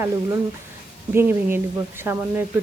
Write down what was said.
আলুগুলো ভেঙে ভেঙে নেব। সামান্য একটু।